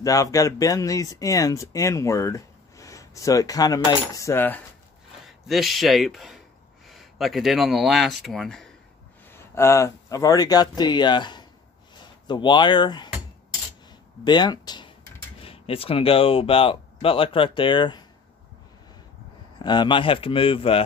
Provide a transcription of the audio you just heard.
Now I've got to bend these ends inward so it kind of makes this shape like I did on the last one. I've already got the wire bent. It's going to go about like right there. I might have to move